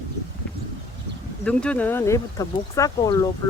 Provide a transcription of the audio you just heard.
능주는 예부터 목사골로.